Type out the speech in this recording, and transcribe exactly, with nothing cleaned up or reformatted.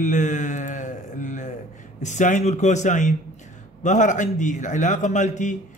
ال sine وال cosine، ظهر عندي العلاقة مالتي.